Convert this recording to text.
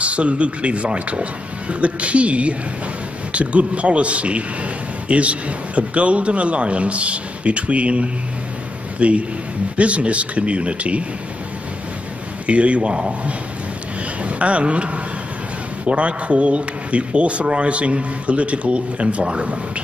Absolutely vital. The key to good policy is a golden alliance between the business community, here you are, and what I call the authorizing political environment.